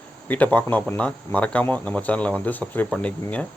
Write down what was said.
வீட்டை பார்க்கணும் அப்படின்னா மறக்காமல் நம்ம சேனலை வந்து சப்ஸ்கிரைப் பண்ணிக்கோங்க.